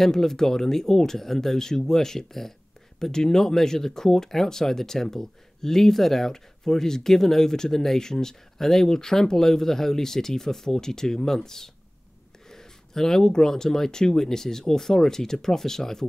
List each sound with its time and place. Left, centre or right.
0.0 s speech: centre